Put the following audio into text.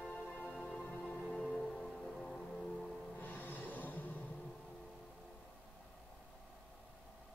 (no speech)